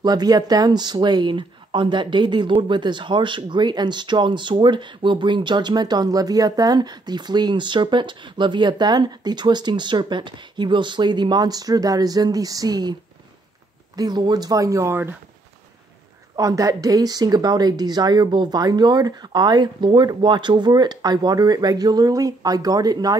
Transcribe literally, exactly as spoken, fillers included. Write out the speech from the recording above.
Leviathan slain. On that day the Lord with his harsh, great and strong sword will bring judgment on Leviathan, the fleeing serpent, Leviathan, the twisting serpent. He will slay the monster that is in the sea. The Lord's vineyard. On that day sing about a desirable vineyard. I, Lord, watch over it. I water it regularly. I guard it night.